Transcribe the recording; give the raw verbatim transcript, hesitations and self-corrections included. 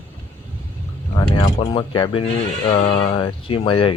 आणि आपण मग कॅबिन ची मजा.